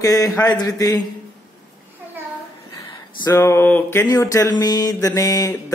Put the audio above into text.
Okay, hi Dhriti. Hello. So, can you tell me the name,